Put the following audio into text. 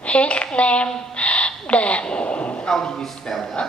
His name Đàm. How do you spell that?